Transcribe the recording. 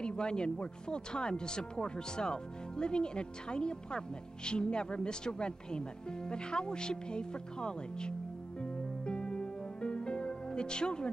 Runyon worked full-time to support herself, living in a tiny apartment. She never missed a rent payment. But how will she pay for college? The children